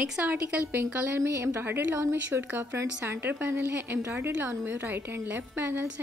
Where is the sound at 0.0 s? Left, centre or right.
Right.